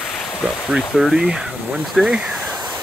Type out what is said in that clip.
About 3:30 on Wednesday.